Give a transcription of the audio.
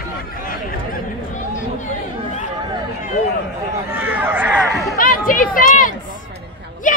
Come on, defense!